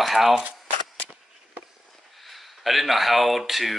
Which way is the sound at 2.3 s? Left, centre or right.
Centre.